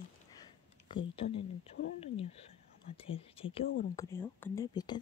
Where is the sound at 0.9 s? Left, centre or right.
Centre.